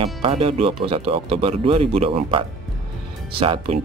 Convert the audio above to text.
pada 21 Oktober 2024. Saat puncak